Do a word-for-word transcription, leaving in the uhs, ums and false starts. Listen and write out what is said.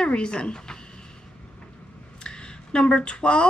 Reason. Number twelve.